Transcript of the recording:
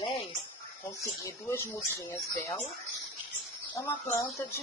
Consegui duas mudinhas dela. É uma planta de